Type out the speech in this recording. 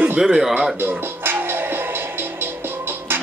This video hot though.